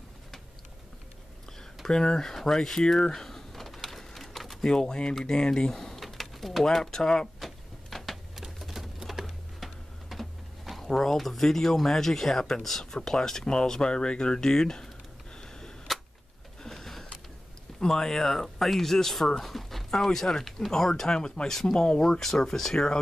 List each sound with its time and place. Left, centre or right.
1.9 s a sound: centre
5.1 s speech: centre
5.9 s pigeon: centre
6.6 s speech: centre
7.3 s a sound: centre
8.4 s typing: centre
10.9 s speech: centre
15.4 s a sound: centre
17.7 s speech: centre
21.5 s speech: centre